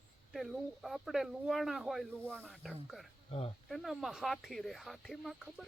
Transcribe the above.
તે આપણે લુવાણા હોય, લુવાણા ઠક્કર, એનામાં હાથી રે, હાથીમાં ખબર.